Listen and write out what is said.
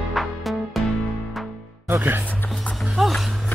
Okay. Oh.